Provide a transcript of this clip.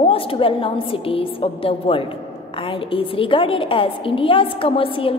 Most well-known cities of the world and is regarded as India's commercial